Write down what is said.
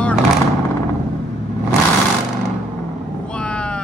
Wow.